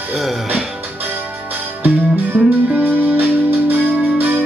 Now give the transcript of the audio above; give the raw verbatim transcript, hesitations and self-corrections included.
Uh.